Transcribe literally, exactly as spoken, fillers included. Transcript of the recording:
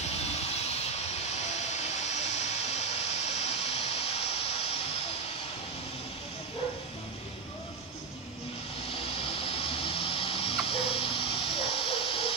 (no speech)